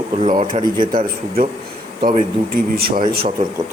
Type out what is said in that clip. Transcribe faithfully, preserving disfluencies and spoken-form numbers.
Lottery জেতার সুযোগ, তবে দুটি বিষয়ে সতর্কতা।